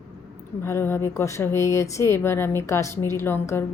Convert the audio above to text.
ভালোভাবে কষা হয়ে গেছে। এবার আমি কাশ্মীরি লঙ্কার।